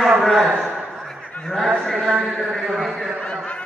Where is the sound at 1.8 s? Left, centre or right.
Centre.